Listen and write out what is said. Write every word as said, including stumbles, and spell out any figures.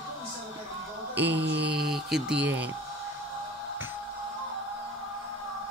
E che dire.